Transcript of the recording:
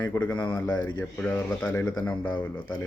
കൊടുക്കുന്നത് നല്ലതായിരിക്കും. എപ്പോഴും അവരുടെ തലയിൽ തന്നെ ഉണ്ടാവുമല്ലോ. തലയിൽ.